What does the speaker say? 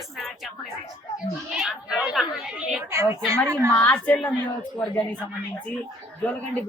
చెప్పలేదు. అంత అవగాహన లేదు. ఓకే, మరి మాచర్ల నియోజకవర్గానికి సంబంధించి జూలకంటి.